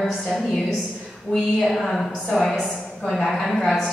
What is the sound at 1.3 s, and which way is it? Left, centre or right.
Speech, centre.